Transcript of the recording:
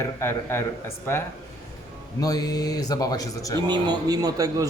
RRRSP. No i zabawa się zaczęła. I mimo tego,